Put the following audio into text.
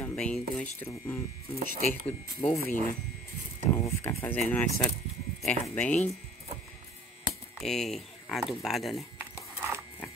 Também de um esterco bovino. Então, eu vou ficar fazendo essa terra bem adubada, né? Pra